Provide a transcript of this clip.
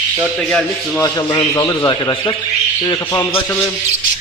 4'te gelmiş. Biz maşallahımızı alırız arkadaşlar. Şöyle kapağımızı açalım.